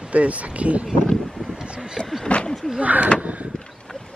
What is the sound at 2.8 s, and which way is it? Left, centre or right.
Speech, right.